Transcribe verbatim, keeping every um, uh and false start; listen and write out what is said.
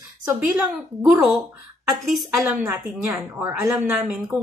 So bilang guro, at least alam natin yan or alam namin kung